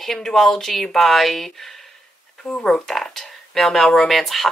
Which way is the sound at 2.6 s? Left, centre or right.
Centre.